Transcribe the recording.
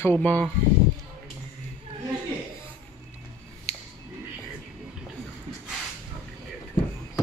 حومة.